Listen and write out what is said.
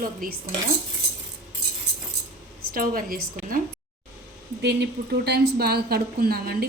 తీసుకుందాం. స్టవ్ బంద్ చేసుకుందాం. దీన్ని ఇప్పుడు 2 టైమ్స్ బాగా కడుక్కుందామండి.